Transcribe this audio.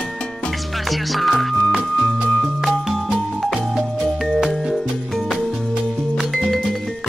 Espacio Sonoro.